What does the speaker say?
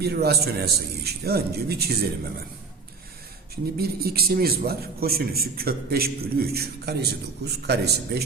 Bir rasyonel sayı eşit. Önce bir çizelim hemen. Şimdi bir x'imiz var. Kosinüsü kök 5 bölü 3. Karesi 9, karesi 5.